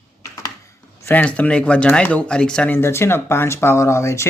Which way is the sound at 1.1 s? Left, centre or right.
Centre.